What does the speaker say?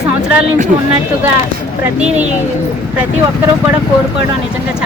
సంవత్సరాల నుంచి ఉన్నట్టుగా ప్రతి ఒక్కరూ కూడా కోరుకోవడం నిజంగా.